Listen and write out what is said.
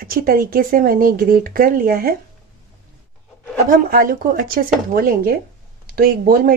अच्छी तरीके से मैंने ग्रेट कर लिया है। अब हम आलू को अच्छे से धो लेंगे। तो एक बोल में